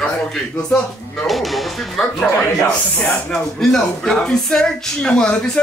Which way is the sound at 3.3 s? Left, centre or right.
Centre.